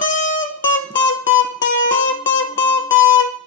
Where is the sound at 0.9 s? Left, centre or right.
Left.